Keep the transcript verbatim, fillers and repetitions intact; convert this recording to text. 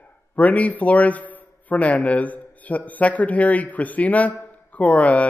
Brittany Flores Fernandez, Secretary Christina Cora.